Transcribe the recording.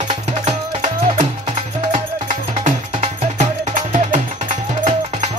(no speech)